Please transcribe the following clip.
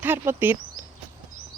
ทัศน์บ่ติด